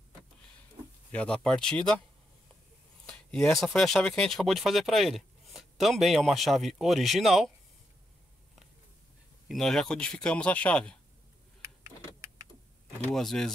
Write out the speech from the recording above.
Já dá partida. E essa foi a chave que a gente acabou de fazer para ele. Também é uma chave original. E nós já codificamos a chave. Duas vezes.